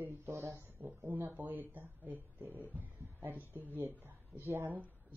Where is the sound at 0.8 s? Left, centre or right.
Right.